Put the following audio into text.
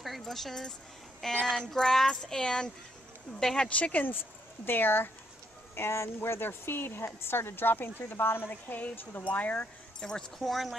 Bushes and grass, and they had chickens there, and where their feed had started dropping through the bottom of the cage with a wire, there was corn.